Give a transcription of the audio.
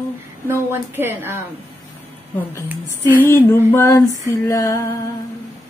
No one can Maging sino man sila.